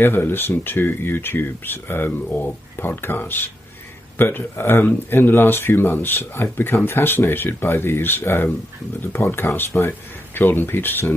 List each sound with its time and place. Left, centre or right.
0.0 s speech: left